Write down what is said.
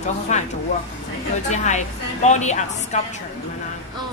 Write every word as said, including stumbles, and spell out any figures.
咗佢翻嚟做 work，類似係 body art sculpture 咁樣啦。